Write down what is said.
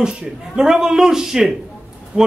The revolution will